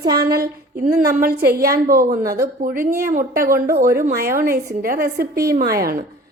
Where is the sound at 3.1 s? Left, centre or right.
Right.